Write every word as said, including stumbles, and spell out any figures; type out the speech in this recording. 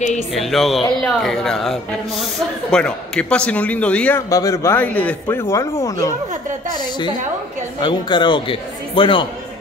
Que hizo. El logo. El logo. Qué grande. Hermoso. Bueno, que pasen un lindo día. ¿Va a haber baile después o algo o no? Y vamos a tratar algún ¿Sí? karaoke al menos. Algún karaoke. Sí, sí. Bueno.